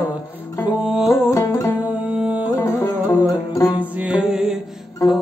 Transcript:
Koru yar bizi.